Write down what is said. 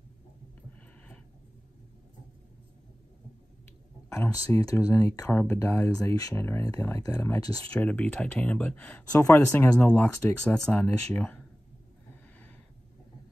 I don't see if there's any carbidization or anything like that. It might just straight up be titanium, but so far this thing has no lock stick, so that's not an issue.